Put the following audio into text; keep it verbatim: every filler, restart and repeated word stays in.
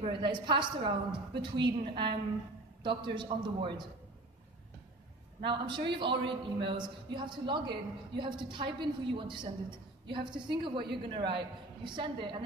That is passed around between um, doctors on the ward. Now, I'm sure you've all read emails. You have to log in, you have to type in who you want to send it, you have to think of what you're gonna write, you send it, and